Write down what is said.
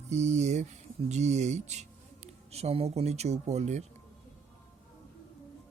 EFGH সমকোণী চৌপলের।